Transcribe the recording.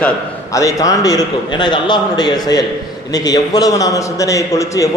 அதை தாண்டி இருக்கும். ஏன்னா இது அல்லாஹ்வுடைய செயல். இன்னைக்கு எவ்வளவு நாம சிந்தனையை கொளுத்து.